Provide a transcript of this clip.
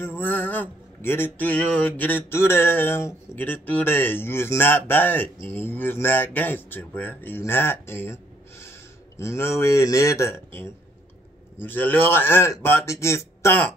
Get it through you, get it through there, get it through there. You is not bad. You is not gangster, bro. You not, and you know it neither. And you said little ant about to get stumped.